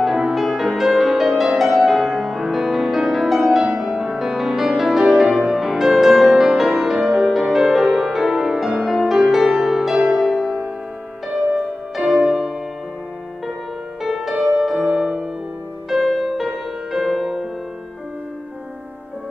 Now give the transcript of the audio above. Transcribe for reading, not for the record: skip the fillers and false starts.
(no speech)